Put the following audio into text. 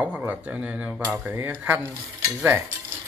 Hoặc là vào cái khăn, cái rẻ.